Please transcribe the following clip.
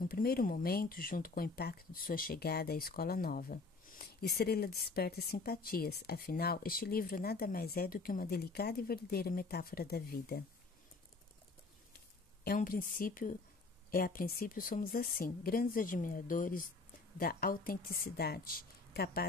Num primeiro momento, junto com o impacto de sua chegada à escola nova. Estrela desperta simpatias, afinal, este livro nada mais é do que uma delicada e verdadeira metáfora da vida. A princípio somos assim, grandes admiradores da autenticidade, capazes.